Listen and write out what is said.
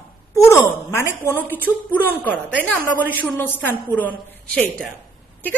পূরণ মানে কোনো কিছু পূরণ করা, তাই না? আমরা বলি শূন্যস্থান পূরণ, সেইটা। ঠিক।